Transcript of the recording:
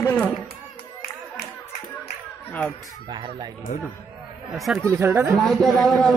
Out. ବାହାରେ ଲାଗି। Sir, କି ଖେଳଟା?